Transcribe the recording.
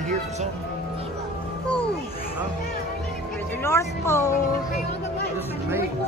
Here for something? Ooh. We're at the North Pole. This is me.